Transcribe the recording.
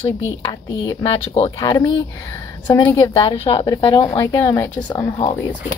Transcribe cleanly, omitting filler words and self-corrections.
Be at the Magical Academy. So I'm gonna give that a shot, but if I don't like it, I might just unhaul these.